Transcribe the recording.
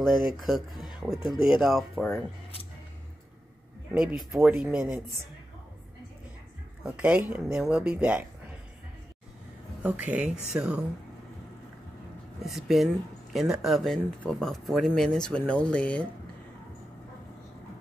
Let it cook with the lid off for maybe 40 minutes. Okay, and then we'll be back. Okay, so it's been in the oven for about 40 minutes with no lid.